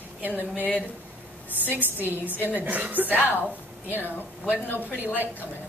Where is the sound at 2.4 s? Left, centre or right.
Right.